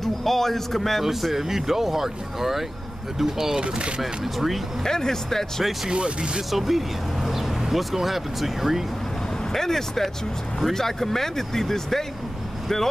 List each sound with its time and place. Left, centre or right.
0.0 s a man's voice: centre
1.3 s speech: centre
3.6 s speech: right
4.0 s speech: centre
4.8 s speech: centre
5.9 s speech: right
6.5 s speech: centre
9.5 s speech: centre